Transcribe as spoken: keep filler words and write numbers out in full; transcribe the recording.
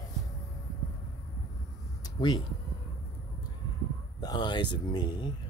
We, the eyes of me.